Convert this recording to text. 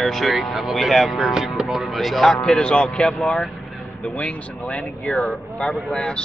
Parachute. Great. I'm a big We have parachute proponent myself. The cockpit is all Kevlar. The wings and the landing gear are fiberglass.